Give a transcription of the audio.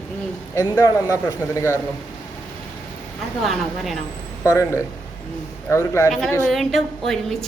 എന്താണ് അന്ന് ആ പ്രശ്നത്തിന് കാരണം? അതൊക്കെ വേണോ പറയണോ? പറയണ്ടേ? ആ ഒരു ഞങ്ങൾ ക്ലാരിഫിക്കേഷൻ. വീണ്ടും ഒരുമിച്ച്.